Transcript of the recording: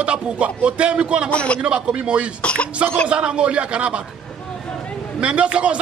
Pourquoi otemi ko na mwana elongi no bakomi Moïse? Soki oza nango, oliaka na bato, mais nde soki oza.